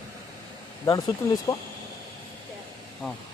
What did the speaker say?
దాన్ని సుత్తులు తీసుకో.